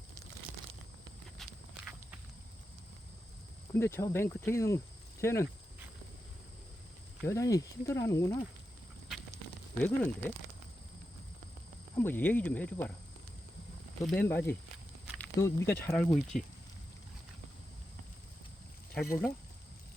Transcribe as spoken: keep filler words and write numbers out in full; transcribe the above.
근데 저 맨 끝에 있는 쟤는 여전히 힘들어하는구나. 왜 그런데? 한번 얘기 좀 해줘봐라. 너 맨 마지. 너 네가 잘 알고 있지? 잘 몰라?